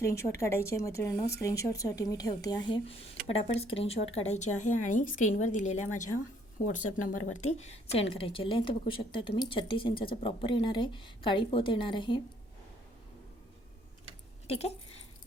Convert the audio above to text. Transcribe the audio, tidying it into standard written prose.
Screenshot काढायचे आहे मैत्रिणींनो. स्क्रीनशॉटसाठी मी ठेवते आहे. पटापट स्क्रीनशॉट काढायचे आहे आणि स्क्रीनवर दिलेल्या माझ्या व्हॉट्सअप नंबरवरती सेंड करायचे. लेंथ बघू शकता तुम्ही, 36 इंचाचं प्रॉपर येणार आहे. काळी पोत येणार आहे. ठीक आहे.